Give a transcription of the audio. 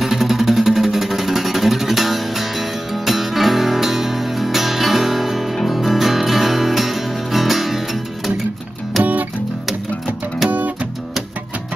(no speech)